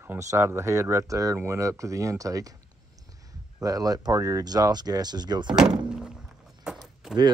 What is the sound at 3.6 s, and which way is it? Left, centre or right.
Speech, right.